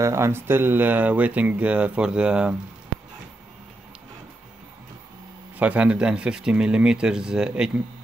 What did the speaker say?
I'm still waiting for the 550 millimeters 8